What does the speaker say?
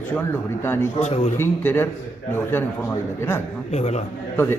Los británicos sin querer negociar en forma bilateral, ¿no? Es verdad. Entonces,